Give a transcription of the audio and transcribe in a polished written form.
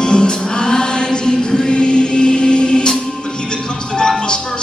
I decree. But he that comes to God must first.